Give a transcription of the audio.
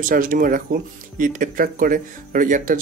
Charge যদি মই ৰাখোঁ, ই এট্ৰেক্ট কৰে আৰু ইয়াত।